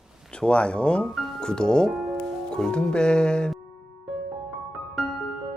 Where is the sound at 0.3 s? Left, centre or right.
Left.